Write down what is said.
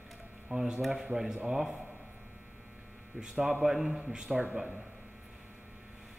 On is left, right is off. Your stop button, your start button.